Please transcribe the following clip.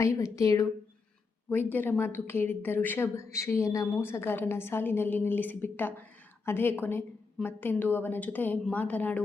57. ವೈದ್ಯರ ಮಾತು ಕೇಳಿದ್ದ ಋಷಭ್ ಶ್ರೀಯನ್ನ ಮೋಸಗಾರನ ಸಾಲಿನಲ್ಲಿ ನಿಲ್ಲಿಸಿಬಿಟ್ಟ. ಅದೇ ಕೊನೆ. ಮತ್ತೆಂದೂ ಅವನ ಜೊತೆ ಮಾತನಾಡುವ.